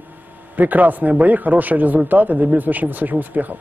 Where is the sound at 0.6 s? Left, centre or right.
Right.